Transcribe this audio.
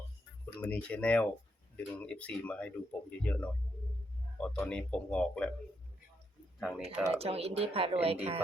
คุณมณี Channel ดึง FC มาให้ดูผมเยอะๆหน่อยเพราะตอนนี้ผมงอกแล้ว ทางนี้ก็ ช่องอินดี้พารวยค่ะ